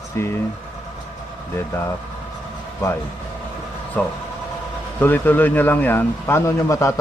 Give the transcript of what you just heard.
C deduct 5. So, tuloy-tuloy nyo lang yan. Paano nyo